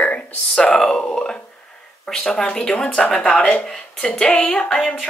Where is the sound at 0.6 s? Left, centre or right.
Centre.